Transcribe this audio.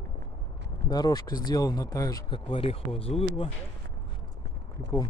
Дорожка сделана так же, как в Орехово-Зуево. При помощи